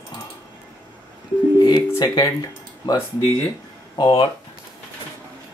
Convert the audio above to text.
एक सेकेंड बस दीजिए। और।